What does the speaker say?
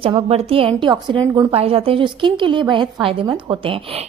चमक बढ़ती है। एंटीऑक्सीडेंट गुण पाए जाते हैं जो स्किन के लिए बेहद फायदेमंद होते हैं।